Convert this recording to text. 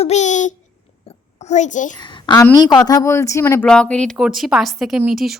হয়েছে। আমি কথা বলছি, মানে ব্লগ এডিট করছি, পাশ থেকে মিঠি।